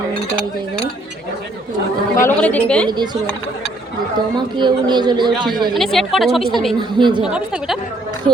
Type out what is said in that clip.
ওই জায়গায়। ভালো করে দেখবে। বলে দিয়েছিল যে তোমাকেও নিয়ে চলে যাও, ঠিক আছে, মানে সেট কটা, 6 পিস থাকবে? নিয়ে যাও। ক পিস থাকবে এটা?